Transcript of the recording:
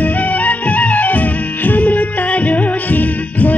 (no speech)